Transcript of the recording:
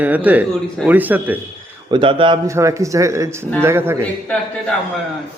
এতে? উড়িষ্যায়। উড়িষ্যাতে। ওই দাদা আপনি সব একই জায়গা থাকে? একটা স্টেট আমরা।